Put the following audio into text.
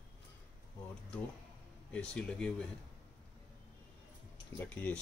और 2 एसी लगे हुए हैं। बाकी ये।